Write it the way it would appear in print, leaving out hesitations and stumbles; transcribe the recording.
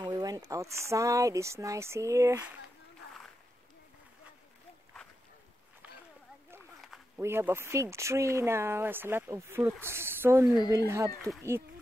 We went outside. It's nice here. We have a fig tree now. It's a lot of fruits. Soon we will have to eat.